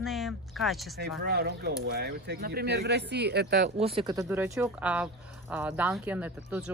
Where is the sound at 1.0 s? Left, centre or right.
Right.